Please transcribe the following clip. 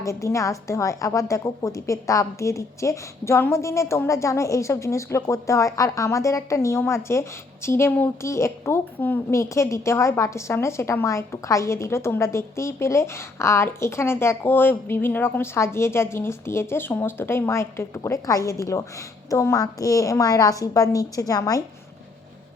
আগের দিনে আসতে হয়। আবার দেখো প্রদীপের তাপ দিয়ে দিচ্ছে। জন্মদিনে তোমরা জানো এইসব জিনিসগুলো করতে হয়। আর আমাদের একটা নিয়ম আছে, চিঁড়ে মুরকি একটু মেখে দিতে হয় বাটির সামনে, সেটা মা একটু খাইয়ে দিল, তোমরা দেখতেই পেলে। আর এখানে দেখো বিভিন্ন রকম সাজিয়ে যা জিনিস দিয়েছে সমস্তটাই মা একটু একটু করে খাইয়ে দিল। তো মায়ের আশীর্বাদ নিচ্ছে জামাই।